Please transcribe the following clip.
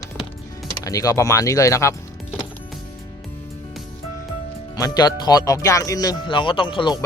อันนี้ก็ประมาณนี้เลยนะครับ มันจะถอดออกยากนิดนึง เราก็ต้องถลก